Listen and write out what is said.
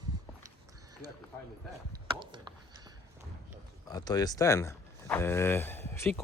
A to jest ten. Fikus.